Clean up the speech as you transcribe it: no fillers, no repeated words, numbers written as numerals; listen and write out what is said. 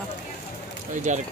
ওই যে।